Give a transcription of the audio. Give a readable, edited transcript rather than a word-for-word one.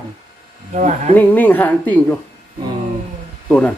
แต่ว่าหาง นิ่งๆ หางติ่งอยู่ ตัวนั้น